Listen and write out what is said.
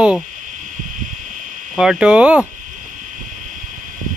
Auto.